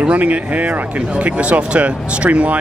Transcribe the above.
Running it here, I can kick this off to stream live.